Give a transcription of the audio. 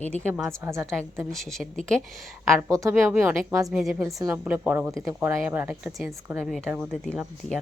এদিকে মাছ ভাজাটা একদমই শেষের দিকে। আর প্রথমে আমি অনেক মাছ ভেজে ফেলছিলাম বলে পরবর্তীতে কড়াই আবার আরেকটা চেঞ্জ করে আমি এটার মধ্যে দিলাম। দেওয়ার।